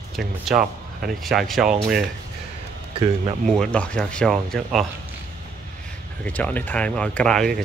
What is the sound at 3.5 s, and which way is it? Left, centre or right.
Speech, centre.